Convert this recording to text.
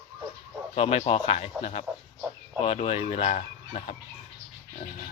ก็ไม่พอขายนะครับ ก็ด้วยเวลานะครับ